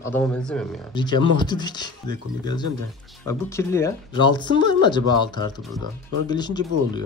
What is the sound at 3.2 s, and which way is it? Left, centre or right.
Speech, centre.